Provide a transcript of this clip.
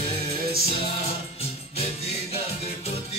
Μέσα με την αντέχω.